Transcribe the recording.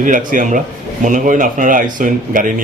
রাখছি আমরা। মনে করেন আপনারা আইসেন গাড়ি নিয়ে।